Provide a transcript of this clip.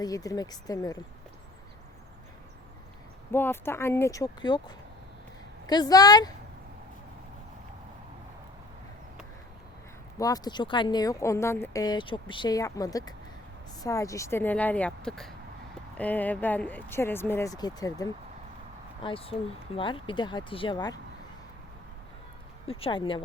Yedirmek istemiyorum. Bu hafta anne çok yok. Kızlar! Bu hafta çok anne yok. Ondan çok bir şey yapmadık. Sadece işte neler yaptık. Ben çerez merez getirdim. Aysun var. Bir de Hatice var. 3 anne var.